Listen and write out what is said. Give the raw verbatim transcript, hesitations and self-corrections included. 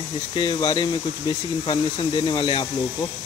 इसके बारे में कुछ बेसिक इन्फॉर्मेशन देने वाले हैं आप लोगों को।